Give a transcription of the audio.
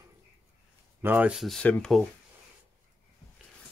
Nice and simple.